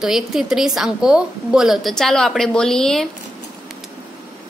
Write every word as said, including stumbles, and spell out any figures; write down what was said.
તો એકથી ત્રીસ અંકો બોલો. તો ચાલો આપણે બોલીએ.